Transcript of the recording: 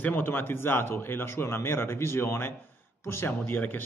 Sistema automatizzato e la sua è una mera revisione, possiamo dire che